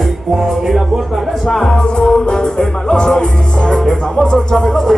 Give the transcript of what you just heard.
Y la Fortaleza, el Maloso, el famoso Chabelote.